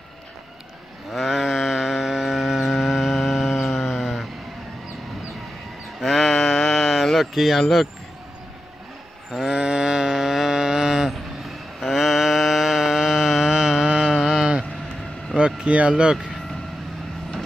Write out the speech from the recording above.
Look here, look. Look here, look.